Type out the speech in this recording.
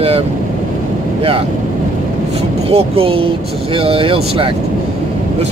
ja, verbrokkeld, het is heel, heel slecht. Dus